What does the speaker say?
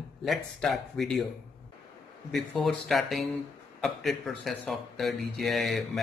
Let's start video. Before starting update process of the DJI